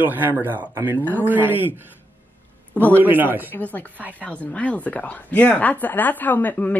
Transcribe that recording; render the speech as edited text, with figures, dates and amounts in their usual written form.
Hammered out. I mean, really, really nice. It was like 5,000 miles ago. Yeah. That's how many.